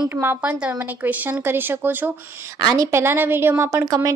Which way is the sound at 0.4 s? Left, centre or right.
Right.